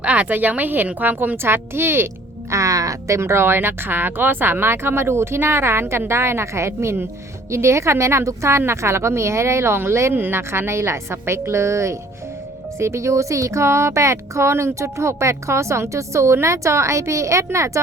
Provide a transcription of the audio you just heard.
อาจจะยังไม่เห็นความคมชัดที่ เต็มร้อยนะคะ ก็สามารถเข้ามาดูที่หน้าร้านกันได้นะคะแอดมินยินดีให้คำแนะนำทุกท่านนะคะ แล้วก็มีให้ได้ลองเล่นนะคะในหลายสเปคเลย CPU 4 core 8 core 1.6 8 core 2.0 หน้าจอ IPS หน้าจอ